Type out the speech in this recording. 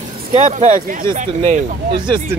Scat Packs is just the name. It's just the